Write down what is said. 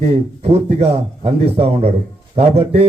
పూర్తిగా అందిస్తూ ఉన్నాడు. కాబట్టి.